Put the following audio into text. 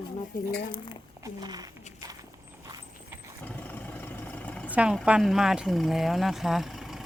มาถึงแล้ว ช่างปั้นมาถึงแล้วนะคะ